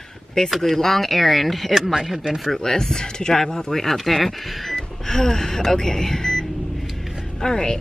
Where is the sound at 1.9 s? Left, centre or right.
Centre.